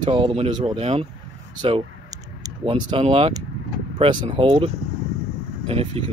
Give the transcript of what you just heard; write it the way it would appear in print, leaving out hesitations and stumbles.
Till all the windows roll down. So once to unlock, press and hold, and if you can